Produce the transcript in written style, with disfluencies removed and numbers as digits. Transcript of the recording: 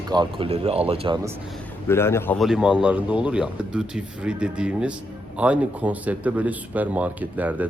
Alkolleri alacağınız böyle hani havalimanlarında olur ya, duty free dediğimiz aynı konsepte böyle süpermarketlerde.